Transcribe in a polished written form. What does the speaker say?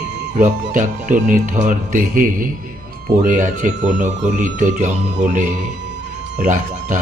রক্তাক্ত নিথর দেহে পড়ে আছে কোনো গলিত জঙ্গলে। রাস্তা।